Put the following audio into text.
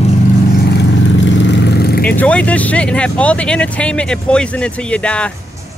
Enjoy this shit and have all the entertainment and poison until you die.